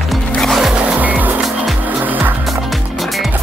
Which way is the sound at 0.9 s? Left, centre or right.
Right.